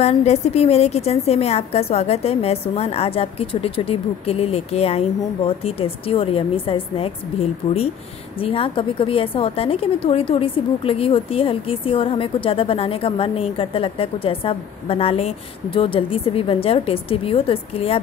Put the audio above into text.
Recipe मेरे kitchen से में आपका स्वागत है। मैं सुमन आज आपकी छोटी छोटी भूख के लिए लेके आई हूँ बहुत ही टेस्टी और यम्मी सा स्नैक्स भेलपूरी। जी हाँ, कभी कभी ऐसा होता है ना कि हमें थोड़ी थोड़ी सी भूख लगी होती है हल्की सी, और हमें कुछ ज़्यादा बनाने का मन नहीं करता, लगता है कुछ ऐसा बना लें जो जल्दी से भी बन जाए और टेस्टी भी हो। तो इसके लिए आप